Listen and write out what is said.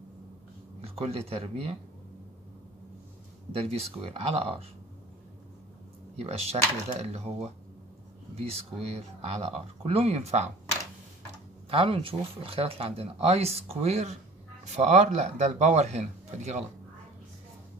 الكل تربيع، ده ال V square على R. يبقى الشكل ده اللي هو V square على R، كلهم ينفعوا. تعالوا نشوف الخيارات اللي عندنا. I square في R، لا، ده ال power هنا، فدي غلط.